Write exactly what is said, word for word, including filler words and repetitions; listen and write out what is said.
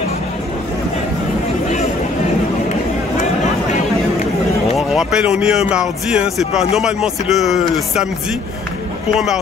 On, on rappelle, on est un mardi, hein, c'est pas normalement c'est le samedi. Pour un mardi.